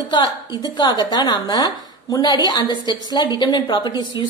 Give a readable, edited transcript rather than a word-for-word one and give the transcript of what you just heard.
இதுக்காகத்தான் நாம முன்னாடி அந்த ஸ்டெப்ஸ்ல determinant properties use.